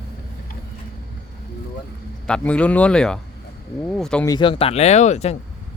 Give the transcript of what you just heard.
ล้วน ตัดมือล้วนๆเลยเหรอโอ้ต้องมีเครื่องตัดแล้วช่าง